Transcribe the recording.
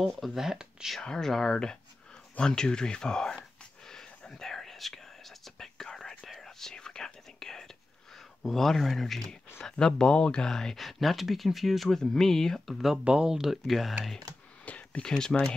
That Charizard. 1, 2, 3, 4. And there it is, guys. That's the big card right there. Let's see if we got anything good. Water Energy. The ball guy. Not to be confused with me, the bald guy. Because my